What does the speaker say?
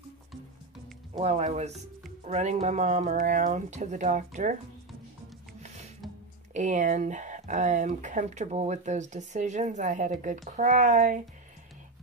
While I was running my mom around to the doctor. And I'm comfortable with those decisions. I had a good cry.